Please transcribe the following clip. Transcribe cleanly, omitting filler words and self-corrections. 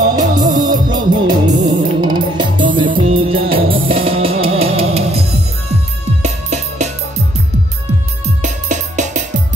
ପ୍ରଭୁ ତମେ ପୂଜା।